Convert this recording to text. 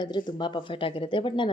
ತುಂಬ ಪರ್ಫೆಕ್ಟ್ ಆಗಿರುತ್ತೆ. ಬಟ್ ನಾನು.